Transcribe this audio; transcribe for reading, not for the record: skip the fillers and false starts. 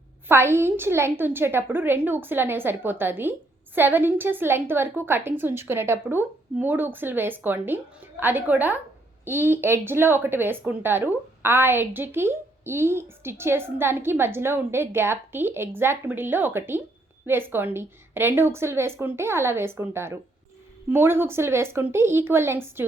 5 inch length ఉంచేటప్పుడు 2 హుక్స్లు అనేవి సరిపోతుంది. 7 inches length వరకు కటింగ్స్ ఉంచుకునేటప్పుడు 3 హుక్స్లు వేసుకోండి. అది కూడా ఈ ఎడ్జ్లో ఒకటి వేసుకుంటారు. ఆ ఎడ్జ్కి ఈ స్టిచ్ చేసిన దానికి మధ్యలో ఉండే గ్యాప్కి ఎగ్జాక్ట్ మిడిల్లో ఒకటి వేసుకోండి. 2 హుక్స్లు వేసుకుంటే అలా వేసుకుంటారు. 3 హుక్స్లు వేసుకుంటే ఈక్వల్ లెంగ్త్స్.